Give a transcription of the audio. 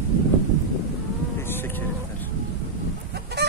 Eşek herifler.